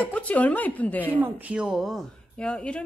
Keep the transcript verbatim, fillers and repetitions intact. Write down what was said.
꽃이 얼마나 이쁜데. 피면 귀여워. 야, 이런.